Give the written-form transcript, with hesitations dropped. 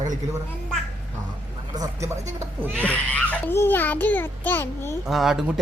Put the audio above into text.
കളിക്കല് പറ. ആ, ഞങ്ങളുടെ സത്യം പറഞ്ഞ ഞങ്ങളുടെ പോകുന്നത്. ആ ആട്ടുംകുട്ടി.